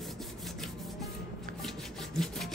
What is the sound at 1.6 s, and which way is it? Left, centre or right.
Wood, centre.